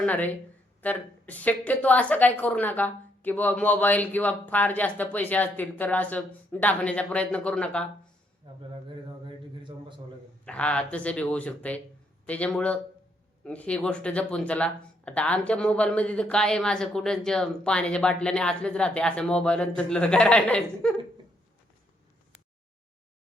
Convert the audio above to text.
आहे. तर शक्यतो असं काय करू नका की बुवा मोबाईल किंवा फार जास्त पैसे असतील तर असं दाखवण्याचा प्रयत्न करू नका. आपल्याला घरी जाऊन बसावं लागेल. हा, तसं बी होऊ शकतंय. त्याच्यामुळं ही गोष्ट जपून चला. आता आमच्या मोबाईलमध्ये तर काय असं कुठं पाण्याच्या बाटल्याने असलंच राहते, असं मोबाईल आणि तसलं तर काय राहणार नाही.